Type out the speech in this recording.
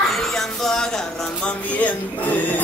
Y ando agarrando ambiente.